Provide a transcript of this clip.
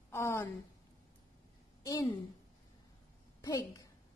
On, in, pig.